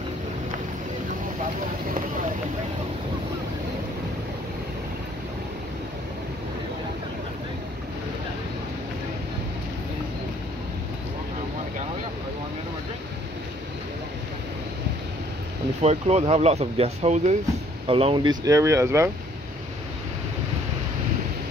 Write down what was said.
And before I close, I have lots of guest houses along this area as well.